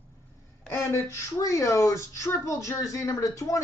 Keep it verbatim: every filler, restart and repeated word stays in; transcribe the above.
And a Trios triple jersey number to twenty.